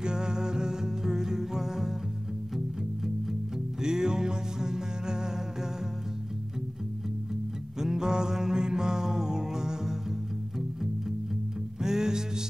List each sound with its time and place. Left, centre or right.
0.0 s music: right
3.8 s music: right
7.8 s music: right
11.8 s music: centre